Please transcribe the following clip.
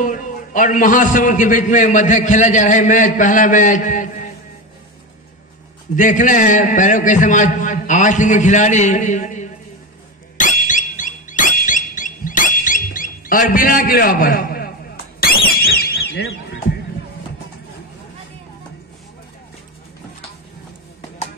और महासमुंद के बीच में मध्य खेला जा रहा है मैच। पहला मैच देखना है पहले के समाज आज के खिलाड़ी और बिना के वापस।